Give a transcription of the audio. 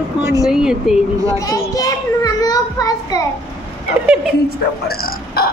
नहीं है तेरी बात। हम लोग फंस गए। खींचना पड़ा।